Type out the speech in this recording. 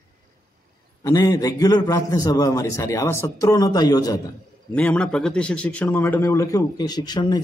અને રેગ્યુલર પ્રાર્થના સભા અમારી સારી, આવા સત્રો નહોતા યોજાતા. મેં હમણાં પ્રગતિશીલ શિક્ષણમાં મેડમ એવું લખ્યું કે શિક્ષણને